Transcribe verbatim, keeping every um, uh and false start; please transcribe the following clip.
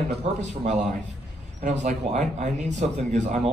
A purpose for my life. And I was like, well, I, I need something because I'm